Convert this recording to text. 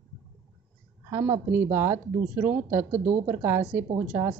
हम अपनी बात दूसरों तक दो प्रकार से पहुँचा।